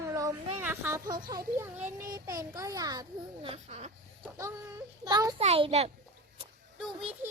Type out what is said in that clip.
ล้มด้วยนะคะ เพราะใครที่ยังเล่นไม่เป็นก็อย่าพึ่งนะคะ ต้องใส่แบบ ดูวิธี